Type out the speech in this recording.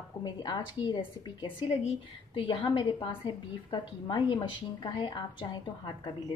आपको मेरी आज की ये रेसिपी कैसी लगी। तो यहाँ मेरे पास है बीफ का कीमा, ये मशीन का है, आप चाहें तो हाथ का भी ले।